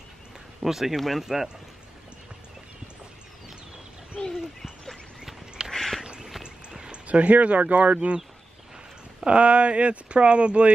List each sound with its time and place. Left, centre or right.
0.6 s speech: centre
4.2 s speech: centre
5.7 s duck: centre
6.0 s a sound: centre
6.4 s clip-clop: centre
7.1 s speech: right
9.2 s speech: right